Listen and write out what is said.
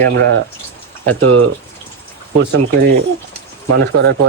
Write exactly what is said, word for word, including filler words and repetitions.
আমরা এত পরিশ্রম করে মানুষ করার পর।